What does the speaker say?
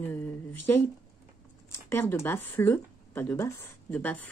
Une vieille paire de baffles, pas de baffes, de baffles.